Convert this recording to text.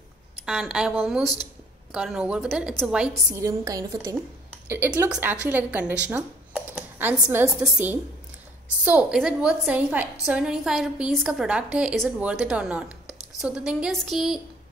And I have almost gotten over with it. It's a white serum kind of a thing. It looks actually like a conditioner and smells the same. So is it worth 725 rupees ka product hai? Is it worth it or not? So the thing is ki